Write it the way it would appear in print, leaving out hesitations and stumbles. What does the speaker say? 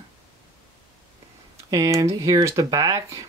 And here's the back.